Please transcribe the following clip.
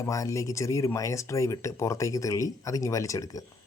പാനലിലേക്ക് ചെറിയൊരു minus drive ഇട്ട് പുറത്തേക്ക് തള്ളി അതിങ്ങ് വലിച്ചെടുക്കുക.